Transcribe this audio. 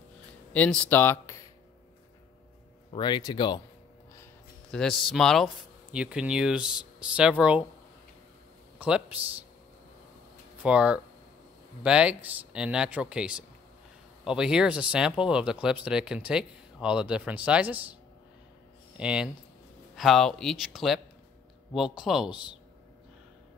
In stock, ready to go. This model, you can use several clips for bags and natural casing. Over here is a sample of the clips that it can take, all the different sizes, and how each clip will close.